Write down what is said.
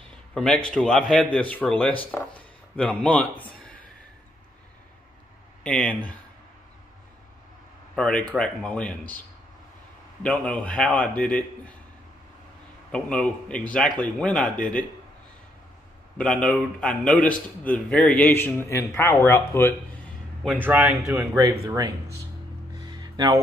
From xTool. I've had this for less than a month and already cracked my lens. Don't know how I did it. Don't know exactly when I did it, but I know I noticed the variation in power output when trying to engrave the rings. Now,